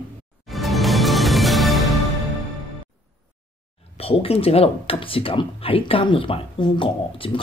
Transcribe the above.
普京正喺度急切咁喺監獄同埋烏國俄佔。